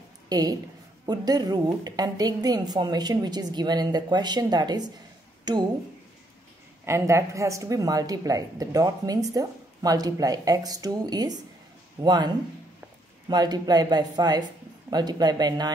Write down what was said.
8. Put the root and take the information which is given in the question, that is 2, and that has to be multiplied. The dot means the multiply. X2 is 1 multiplied by 5 multiplied by 9.